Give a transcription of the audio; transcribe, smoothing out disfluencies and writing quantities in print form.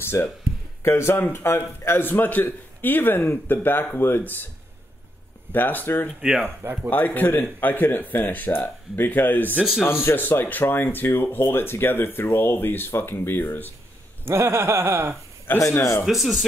Sip. Because I'm as much as even the Backwoods Bastard. Yeah. Backwoods I couldn't finish that because I'm just like trying to hold it together through all these fucking beers. I know. This is.